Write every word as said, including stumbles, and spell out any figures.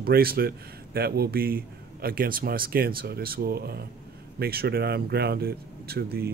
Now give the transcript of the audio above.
Bracelet that will be against my skin. So this will uh, make sure that I'm grounded to the